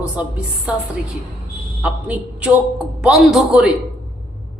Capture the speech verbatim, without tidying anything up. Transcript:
ভরসা, বিশ্বাস রেখে আপনি চোখ বন্ধ করে।